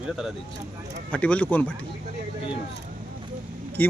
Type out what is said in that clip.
তারা দিচ্ছেন। পার্টি বলতে কোন পার্টি? টিএমসি। কি?